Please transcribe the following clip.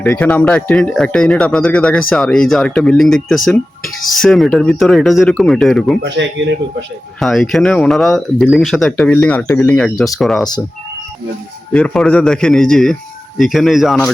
এখানে আমরা একটা ইউনিট আপনাদেরকে দেখাচ্ছি, আর এই যে আরেকটা বিল্ডিং দেখতেছেন, সেম এটার ভিতরে এটা যেরকম এটা এরকম। হ্যাঁ, এখানে ওনারা বিল্ডিং এর সাথে একটা বিল্ডিং আরেকটা বিল্ডিং অ্যাডজাস্ট করা আছে। এরপরে যে দেখেন এই যে এখানে এই যে আনার।